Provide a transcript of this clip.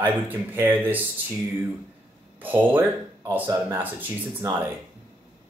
I would compare this to Polar, also out of Massachusetts, not a